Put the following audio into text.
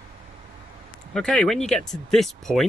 Okay, when you get to this point,